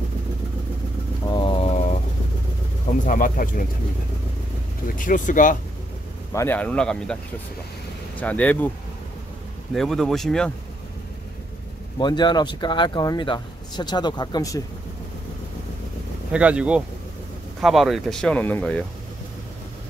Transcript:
검사 맡아주는 차입니다. 그래서 키로수가 많이 안 올라갑니다. 키로수가. 자, 내부도 보시면 먼지 하나 없이 깔끔합니다. 세차도 가끔씩 해가지고 카바로 이렇게 씌워 놓는 거예요.